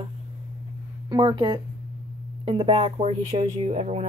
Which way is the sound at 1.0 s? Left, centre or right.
Centre.